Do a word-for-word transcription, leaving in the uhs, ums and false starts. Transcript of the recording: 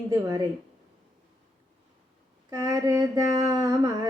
வரை. கருதாம.